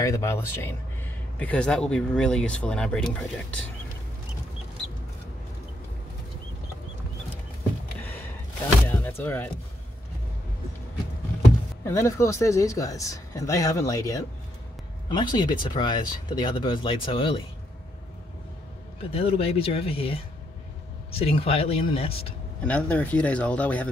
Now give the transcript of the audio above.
The barless gene, because that will be really useful in our breeding project. Calm down, that's alright. And then of course there's these guys, and they haven't laid yet. I'm actually a bit surprised that the other birds laid so early. But their little babies are over here, sitting quietly in the nest. And now that they're a few days older, we have a